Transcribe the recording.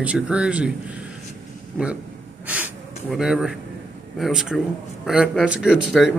You're crazy. But whatever. That was cool. Right? That's a good statement.